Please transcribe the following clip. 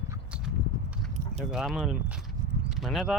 જો આમાં મને તો.